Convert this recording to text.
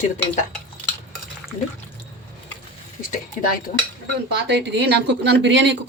ಇರುತ್ತೆ ಅಂತ. ನೋಡಿ, ಇಷ್ಟೇ ಇದಾಯಿತು. ಒಂದು ಪಾತ್ರೆ ಇಟ್ಟಿದ್ದೀನಿ. ನಾನು ಬಿರಿಯಾನಿ.